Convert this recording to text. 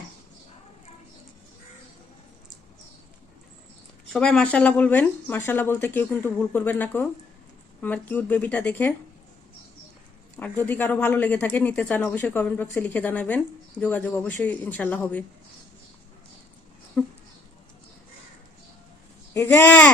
সবাই মাশাআল্লাহ বলবেন, মাশাআল্লাহ বলতে কেউ কিন্তু ভুল করবেন না কো আমার কিউট বেবিটা দেখে। আর যদি কারো ভালো লেগে থাকে, নিতে চান, অবশ্যই কমেন্ট বক্সে লিখে জানাবেন, যোগাযোগ অবশ্যই ইনশাল্লাহ হবে। এই যে।